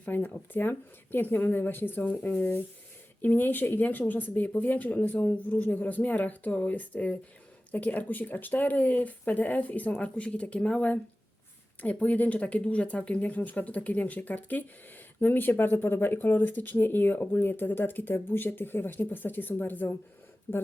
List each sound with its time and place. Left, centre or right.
0.0 s speech: left